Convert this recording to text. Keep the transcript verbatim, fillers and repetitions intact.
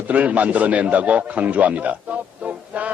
들을 만들어낸다고 강조합니다.